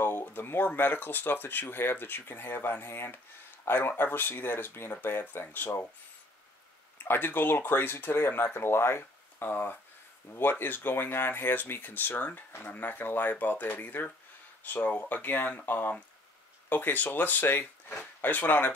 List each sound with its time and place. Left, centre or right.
0.0 s speech: left
7.0 s speech: left